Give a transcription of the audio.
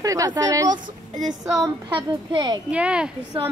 Put it back, darling. What's this Peppa Pig? Yeah. This.